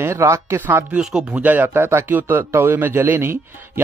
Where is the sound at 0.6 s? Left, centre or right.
Right.